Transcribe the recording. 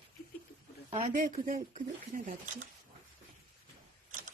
아, 네, 그냥 놔두세요.